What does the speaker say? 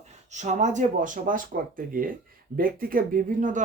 সমাজে বসবাস করতে গিয়ে ব্যক্তিকে বিভিন্ন।